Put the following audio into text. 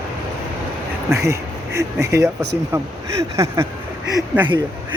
Nahiya pa si ma'am. Nahiya.